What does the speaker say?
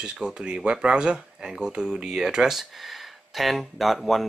Just go to the web browser and go to the address 10.1.